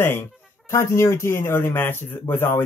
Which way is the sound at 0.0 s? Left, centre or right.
Left.